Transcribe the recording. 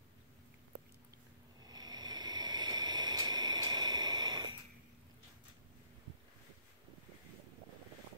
(no speech)